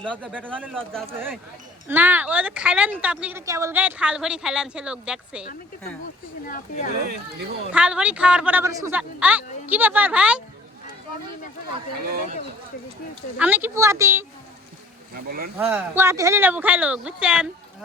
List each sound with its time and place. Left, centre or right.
0.0 s speech: centre
7.1 s speech: right
7.7 s speech: centre
13.4 s a woman's voice: centre
15.1 s speech: right
15.5 s speech: centre